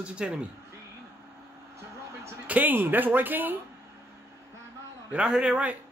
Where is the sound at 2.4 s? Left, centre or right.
Right.